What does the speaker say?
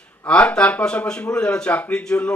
আর তার পাশাপাশি বলো, যারা চাকরির জন্য